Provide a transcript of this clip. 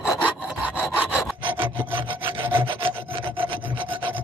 (no speech)